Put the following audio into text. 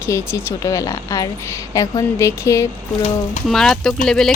খেয়েছি ছোটোবেলা, আর এখন দেখে পুরো মারাত্মক লেভেলে।